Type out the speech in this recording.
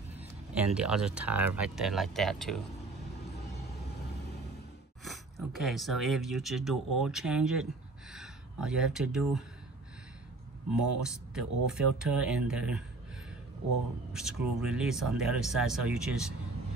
And the other tire right there like that too. Okay, so if you just do oil change it, all you have to do most the oil filter and the oil screw release on the other side. So you just